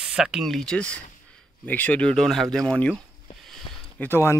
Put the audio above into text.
Sucking leeches. Make sure you don't have them on you. नहीं तो.